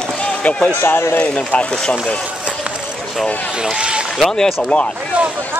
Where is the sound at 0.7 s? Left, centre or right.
Left.